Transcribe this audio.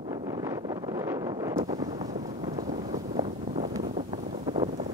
(no speech)